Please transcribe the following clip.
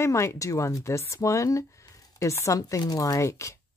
I might do on this one is something like